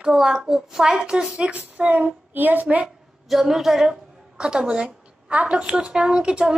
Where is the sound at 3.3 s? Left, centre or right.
Centre.